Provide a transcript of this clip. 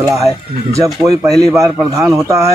है। जब कोई पहली बार प्रधान होता है।